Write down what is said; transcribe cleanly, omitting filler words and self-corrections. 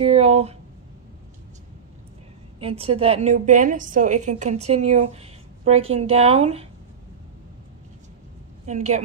Material into that new bin so it can continue breaking down and get